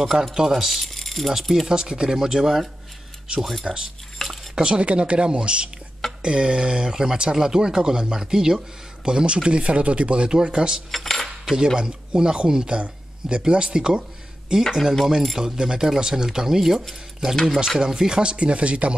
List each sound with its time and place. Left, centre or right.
0.0 s speech: centre
3.7 s speech: centre
4.2 s cutlery: centre
4.6 s speech: centre
10.9 s cutlery: centre
11.5 s speech: centre